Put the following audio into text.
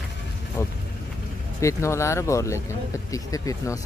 Xo'p. Пятно lari bor lekin bitta ikkita пятно si.